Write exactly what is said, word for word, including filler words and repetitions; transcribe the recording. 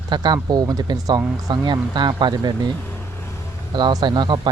ถ้าก้ามปูมันจะเป็นสองสองแง่มถ้าหางปลาจะแบบนี้ เราใส่น็อตเข้าไป